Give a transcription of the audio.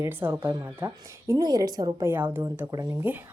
2000 ರೂಪಾಯಿ ಮಾತ್ರ. ಇನ್ನೂ 2000 ರೂಪಾಯಿ ಯಾವುದು ಅಂತ ಕೂಡ ನಿಮಗೆ.